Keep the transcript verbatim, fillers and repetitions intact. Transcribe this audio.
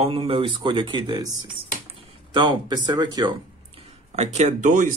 Qual número eu escolho aqui desses? Então, perceba aqui, ó. Aqui é dois.